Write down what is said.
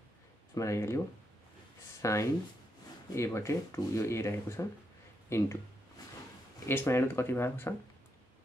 यसमा रहिहाल्यो साइन ए बटे टू, यो ए रहेको छ, इन्टु यसमा हेर्नु त कति भएको छ।